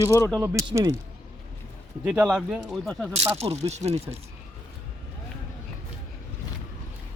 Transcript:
ওটা হলো 20 মিনি, যেটা লাগবে। ওই পাশে আছে পাকুর 20 মিনি সাইজ।